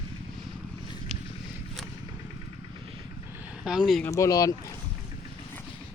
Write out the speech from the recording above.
ทางนี้ก็บ่ร้อน